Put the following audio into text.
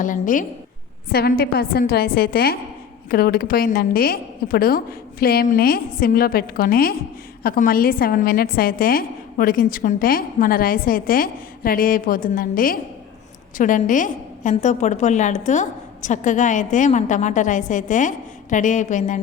అండి. 70% రైస్ అయితే ఇక్కడ ఉడికిపోయిందండి. ఇప్పుడు ఫ్లేమ్ని సిమ్లో పెట్టుకొని ఒక మళ్ళీ 7 మినిట్స్ అయితే ఉడికించుకుంటే మన రైస్ అయితే రెడీ అయిపోతుందండి. చూడండి, ఎంతో పొడి పొడిలాడుతూ చక్కగా అయితే మన టమాటా రైస్ అయితే రెడీ అయిపోయిందండి.